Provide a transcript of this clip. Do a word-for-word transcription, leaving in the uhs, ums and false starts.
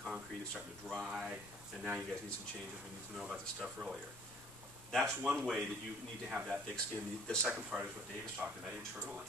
Concrete is starting to dry, and now you guys need some changes. We need to know about this stuff earlier. That's one way that you need to have that thick skin. The, the second part is what Dave is talking about internally.